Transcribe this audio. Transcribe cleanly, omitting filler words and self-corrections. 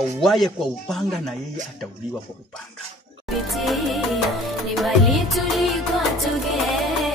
Auaye kwa upanga na yeye atauliwa kwa upanga. Ni mbali tulikotokea.